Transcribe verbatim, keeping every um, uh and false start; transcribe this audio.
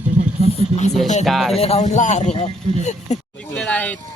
Star. राऊंडला हारलो. जिंकलेला आहे.